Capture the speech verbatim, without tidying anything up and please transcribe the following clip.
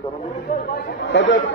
Hazrat.